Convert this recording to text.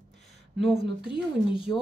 Но внутри у нее